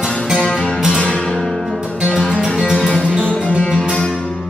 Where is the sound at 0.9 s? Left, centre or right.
Centre.